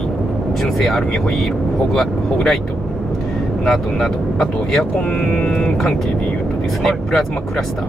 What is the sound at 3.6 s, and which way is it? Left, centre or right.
Speech, centre.